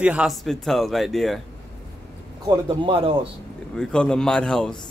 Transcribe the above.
Hospital right there. Call it the Mud House. We call it the Mud House.